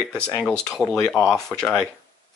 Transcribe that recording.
This angle's totally off, which I